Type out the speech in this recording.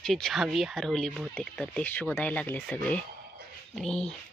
ची चावी हरवली बहुतेक, तर ते शोधायला लागले सगळे. आणि.